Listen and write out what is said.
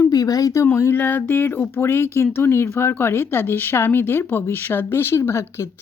বিবাহিত মহিলাদের উপরেই কিন্তু নির্ভর করে তাদের স্বামীদের ভবিষ্যৎ বেশিরভাগ ক্ষেত্রে।